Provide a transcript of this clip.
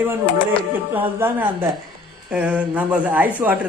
இறைவன் உள்ளே இருக்கிறதுனால தானே அந்த நம்ம ஐஸ் வாட்டர்.